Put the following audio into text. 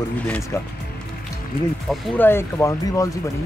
Overview दें इसका, ठीक है। और पूरा एक बाउंड्री वॉल सी बनी।